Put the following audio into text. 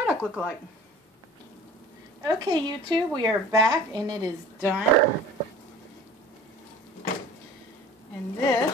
Product look like. Okay, YouTube, we are back and it is done. And this